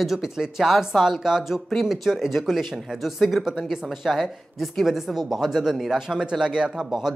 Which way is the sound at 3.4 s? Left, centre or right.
Centre.